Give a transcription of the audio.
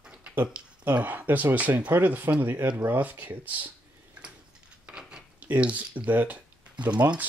As I was saying, part of the fun of the Ed Roth kits is that the